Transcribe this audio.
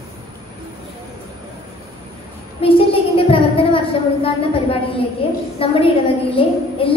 mission ലീഗിന്റെ പ്രവർത്തന വർഷം ഉദ്ഘാടന പരിപാടിയിലേക്ക് നമ്മുടെ ഇടവകയിലെ എല്ലാ